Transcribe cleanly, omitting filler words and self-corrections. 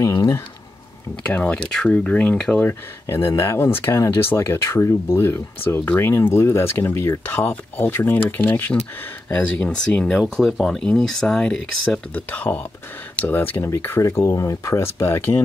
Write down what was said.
Green, kind of like a true green color, and then that one's kind of just like a true blue. So green and blue, that's going to be your top alternator connection. As you can see, no clip on any side except the top. So that's going to be critical when we press back in.